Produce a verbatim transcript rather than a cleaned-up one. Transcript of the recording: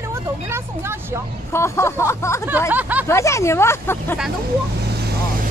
我都给他送上去。好好好，多多谢你吧。三十五。